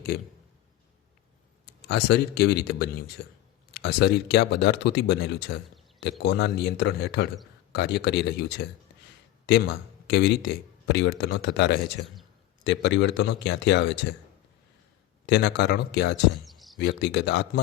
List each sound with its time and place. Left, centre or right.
0.1 s a man's voice: left
1.9 s a man's voice: left
15.3 s speech: left
16.4 s chirp: centre
16.8 s speech: left